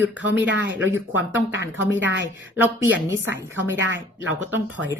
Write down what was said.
หยุดเขาไม่ได้ เราหยุดความต้องการเขาไม่ได้ เราเปลี่ยนนิสัยเขาไม่ได้ เราก็ต้องถอย